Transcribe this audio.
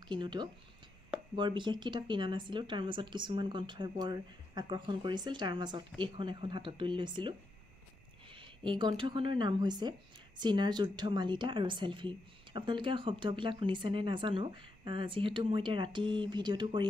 কিনোতেও বৰ বিশেষ কিতাপ কিনা নাছিলোঁ। তাৰ মাজত কিছুমান গ্ৰন্থই বৰ আকৰ্ষণ কৰিছিল, তাৰ মাজত এইখন এখন হাতত তুলি লৈছিলোঁ। এই গ্ৰন্থখনৰ নাম হৈছে চীনাৰ যুদ্ধ মালিতা আৰু চেলফি। আপোনালোকে শব্দবিলাক শুনিছেনে নাজানো, যিহেতু মই এতিয়া ৰাতি ভিডিঅ'টো কৰি।